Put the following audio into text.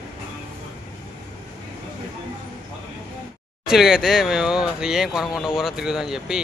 యాక్చువల్గా అయితే మేము అసలు ఏం కొనకుండా ఊర తిరుగుదామని చెప్పి.